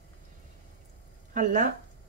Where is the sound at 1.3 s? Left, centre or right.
Right.